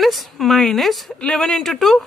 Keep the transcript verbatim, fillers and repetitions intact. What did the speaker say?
Minus eleven into two.